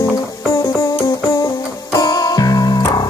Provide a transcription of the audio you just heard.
(no speech)